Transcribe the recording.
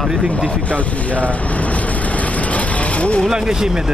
Breathing difficulty, yeah. Hoe lang is je met